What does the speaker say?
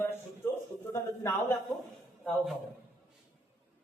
সূত্রটা যদি নাও লেখো তাও হবে।